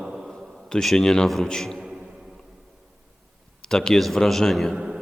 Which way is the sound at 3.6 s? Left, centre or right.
Centre.